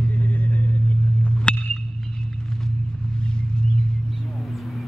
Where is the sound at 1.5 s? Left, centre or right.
Left.